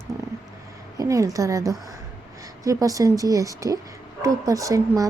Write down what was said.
ಏನು ಹೇಳ್ತಾರೆ ಅದು, 3% GST, 2% ಮಾತ್ರ.